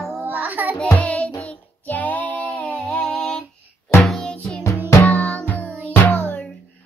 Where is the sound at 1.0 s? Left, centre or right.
Left.